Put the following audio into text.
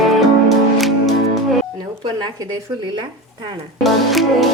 અને ઉપર નાખી દઈશું લીલા ધાણા.